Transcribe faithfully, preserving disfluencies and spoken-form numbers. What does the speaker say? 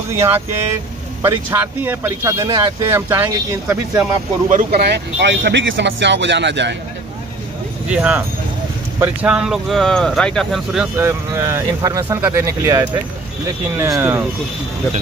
यहाँ के परीक्षार्थी हैं, परीक्षा देने आए थे। हम चाहेंगे कि इन सभी से हम आपको रूबरू कराएं और इन सभी की समस्याओं को जाना जाए। जी हाँ, परीक्षा हम लोग right of insurance information का देने के लिए आए थे, लेकिन।